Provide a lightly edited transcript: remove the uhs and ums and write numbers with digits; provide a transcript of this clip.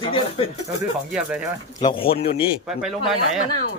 ต้องซื้อของเยียบเลยใช่ไหม เราคนอยู่นี่ ไปโรงพยาบาลไหนอะ มะนาว